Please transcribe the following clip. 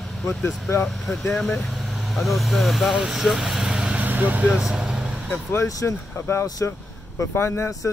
with this pandemic. I know it's been a battleship with this inflation, a battleship with finances.